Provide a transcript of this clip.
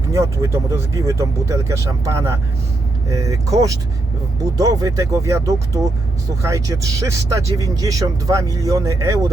Zgniotły tą, rozbiły tą butelkę szampana. Koszt budowy tego wiaduktu, słuchajcie, 392 miliony euro.